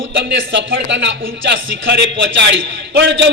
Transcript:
હું તમને સફળતાના ઊંચા શિખરે પહોંચાડીશ. પણ જો